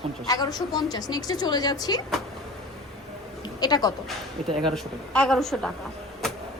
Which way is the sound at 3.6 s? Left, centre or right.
Centre.